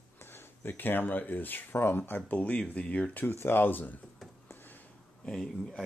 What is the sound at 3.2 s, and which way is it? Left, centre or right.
Speech, left.